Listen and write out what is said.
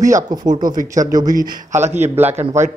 भी आपको photo picture जो भी, हालांकि ये black and white.